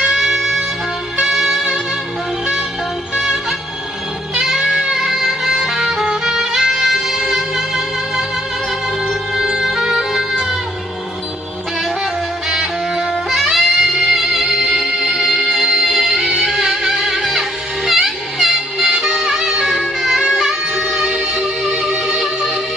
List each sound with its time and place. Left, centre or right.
0.0 s music: centre
3.2 s music: centre
12.4 s music: centre
21.4 s music: right